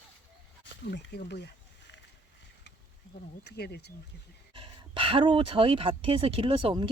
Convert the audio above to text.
어메, 이건 뭐야? 이거는 어떻게 해야 될지 모르겠네. 바로 저희 밭에서 길러서 옮겨.